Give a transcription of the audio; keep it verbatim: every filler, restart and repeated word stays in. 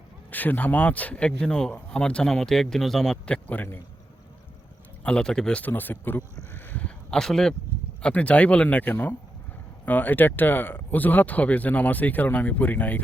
সে নামাজ একদিনও আমার জানা মতে একদিনও জামাত ত্যাগ করেনি। আল্লাহ তাকে ব্যস্ত নসিব করুক। আসলে আপনি যাই বলেন না কেন, এটা একটা অজুহাত হবে যে নামাজ এই কারণে আমি পড়ি না, এই।